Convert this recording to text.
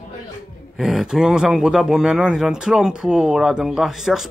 예, 동영상 보다 보면은 이런 트럼프라든가 섹스.